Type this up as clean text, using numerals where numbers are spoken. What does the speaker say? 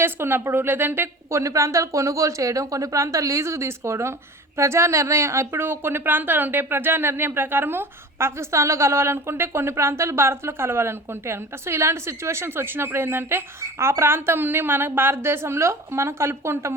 చేసుకున్నప్పుడు, లేదంటే కొన్ని ప్రాంతాలు కొనుగోలు చేయడం, కొన్ని ప్రాంతాలు లీజుకు తీసుకోవడం, ప్రజా నిర్ణయం. ఇప్పుడు కొన్ని ప్రాంతాలు ఉంటాయి, ప్రజా నిర్ణయం ప్రకారము పాకిస్తాన్లో కలవాలనుకుంటే, కొన్ని ప్రాంతాలు భారత్లో కలవాలనుకుంటే అనమాట. సో ఇలాంటి సిచ్యువేషన్స్ వచ్చినప్పుడు ఏంటంటే ఆ ప్రాంతంని మన భారతదేశంలో మనం కలుపుకుంటాము.